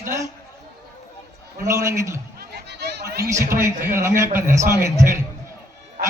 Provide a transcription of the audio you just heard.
ಉಳ್ಳವನಂಗಿದ್ಲು. ಮತ್ತೆ ನಿಮಗೆ ಸಿಟ್ಟು ಐತೆ, ನಮ್ಗೆ ಯಾಕೆ ಬಂದೆ ಸ್ವಾಮಿ ಅಂತ ಹೇಳಿ.